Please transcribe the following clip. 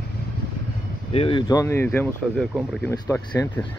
Eu e o Johnny viemos fazer compra aqui no Stock Center.